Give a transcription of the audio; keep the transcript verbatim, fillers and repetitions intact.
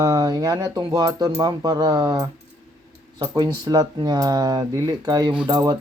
Uh, ingani atong buhaton, ma'am, para sa coin slot nga dili kayo mudawat.